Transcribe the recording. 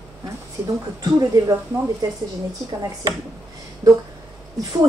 Hein. C'est donc tout le développement des tests génétiques en accès libre. Donc, il faut